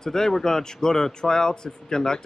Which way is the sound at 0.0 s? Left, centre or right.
Centre.